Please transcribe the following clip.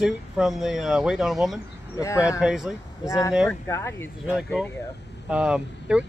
Suit from the Waiting on a Woman with Brad Paisley is in there. I forgot he's in that really cool. Video.